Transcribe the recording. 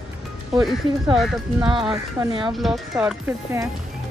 और इसी के साथ अपना आज का नया व्लॉग स्टार्ट करते हैं।